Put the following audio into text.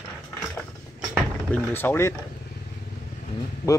Bình 16 lít. Bơm.